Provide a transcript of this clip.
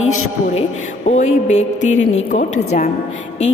করে ওই ব্যক্তির নিকট যান।